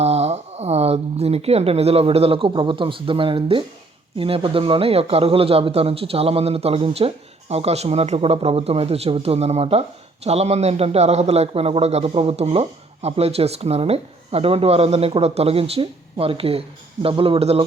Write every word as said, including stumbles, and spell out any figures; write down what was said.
దీనికి అంటే నిధుల విడుదలకు ప్రభుత్వం సిద్ధమైనది. ఈ నేపథ్యంలోనే ఈ యొక్క అర్హుల జాబితా నుంచి చాలామందిని తొలగించే అవకాశం ఉన్నట్లు కూడా ప్రభుత్వం అయితే చెబుతుందన్నమాట. చాలామంది ఏంటంటే అర్హత లేకపోయినా కూడా గత ప్రభుత్వంలో అప్లై చేసుకున్నారని, అటువంటి వారందరినీ కూడా తొలగించి వారికి డబ్బులు విడుదల.